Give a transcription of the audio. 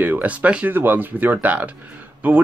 Especially the ones with your dad. But would